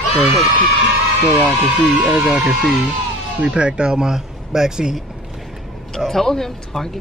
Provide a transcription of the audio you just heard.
So you all can see, as you all can see, we packed out my back seat. So. Told him Target.